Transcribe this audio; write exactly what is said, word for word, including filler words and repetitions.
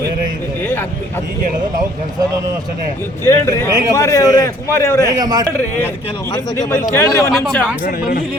ಬೇರೆ ಇದೆ. ಏ, ಅದ್- ಅದ್- ಈಗ ಹೇಳೋದು ನಾವು ಕೆಲಸದವನು ಅಷ್ಟೇ. ಇಲ್ಲಿ ಕೇಳ್ರಿ ಕುಮಾರಿ ಅವರೇ, ಕುಮಾರಿ ಅವರೇ, ಬೇಗ ಮಾಡಿ. ಕೇಳ್ರಿ. ನಿಮ್ಮ ಇಲ್ಲಿ ಕೇಳ್ರಿ ಒಂದ್ ನಿಮಿಷ.